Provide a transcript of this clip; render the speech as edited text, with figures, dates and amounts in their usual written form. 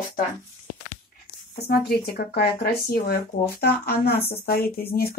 Посмотрите, какая красивая кофта. Она состоит из нескольких.